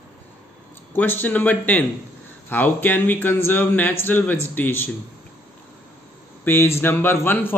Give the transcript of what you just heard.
Question number 10. How can we conserve natural vegetation? Page number 1.